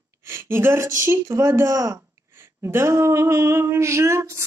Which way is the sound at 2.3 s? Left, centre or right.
Right.